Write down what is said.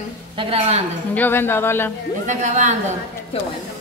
Está grabando. Yo vendo a dólar. Está grabando. Qué bueno.